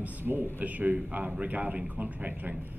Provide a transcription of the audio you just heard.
Small issue regarding contracting.